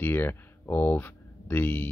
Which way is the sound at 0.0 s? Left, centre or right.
Left.